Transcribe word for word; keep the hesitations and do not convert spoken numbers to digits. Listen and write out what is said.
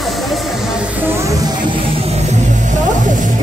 Those are my